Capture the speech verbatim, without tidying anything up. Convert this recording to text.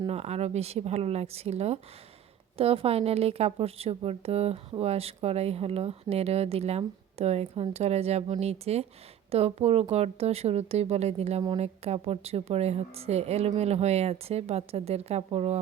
আরও বেশি ভালো লাগছিল। তো ফাইনালি কাপড় চোপড় তো ওয়াশ করাই হলো, নেড়েও দিলাম। তো এখন চলে যাব নিচে। তো পুরো ঘর তো শুরুতেই বলে দিলাম অনেক কাপড় চোপড়ে হচ্ছে এলোমেলো হয়ে আছে, বাচ্চাদের কাপড়ও।